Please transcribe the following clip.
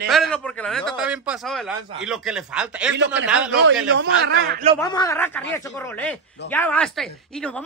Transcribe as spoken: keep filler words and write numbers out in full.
Espérenlo porque la neta está bien pasado de lanza. Y lo que le falta. Esto no es nada, lo que le lo vamos a agarrar, lo vamos a agarrar carrilla, Chocorrol, eh. Ya basta. Y nos vamos.